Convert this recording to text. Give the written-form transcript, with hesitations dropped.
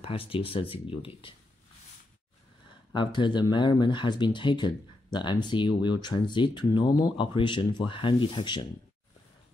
Capacitive sensing unit. After the measurement has been taken, the MCU will transit to normal operation for hand detection.